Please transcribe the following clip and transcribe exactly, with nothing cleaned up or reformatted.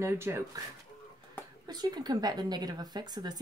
No joke. But you can combat the negative effects of this.